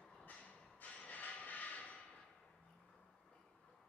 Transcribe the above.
(no speech)